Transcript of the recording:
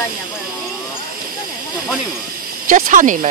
Honeymoon. Just honeymoon.